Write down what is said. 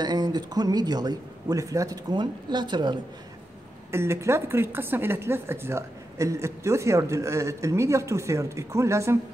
End تكون medially وال flat تكون laterally. ال clavicle يتقسم إلى ثلاث أجزاء. ال two third، ال medial two third يكون لازم.